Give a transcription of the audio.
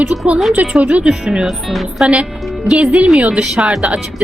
Çocuk olunca çocuğu düşünüyorsunuz. Hani gezilmiyor dışarıda açıkçası.